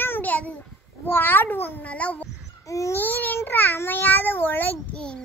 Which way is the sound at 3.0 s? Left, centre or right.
Left.